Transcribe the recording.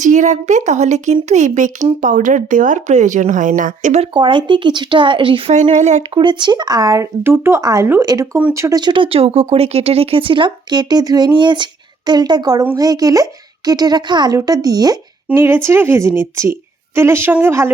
ভিজিয়ে রাখবে, তাহলে কিন্তু এই বেকিং পাউডার দেওয়ার প্রয়োজন হয় না। এবার কড়াইতে কিছুটা refine oil add করেছি আর দুটো আলু এরকম ছোট ছোট চৌকো করে কেটে রেখেছিলাম, কেটে ধুয়ে নিয়েছি। তেলটা গরম হয়ে গেলে কেটে রাখা আলুটা দিয়ে নেড়ে চেড়ে ভেজে নিচ্ছি। তেলের সঙ্গে ভালো।